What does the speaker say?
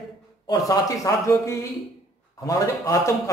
और साथ ही साथ जो कि हमारा जो आत्म।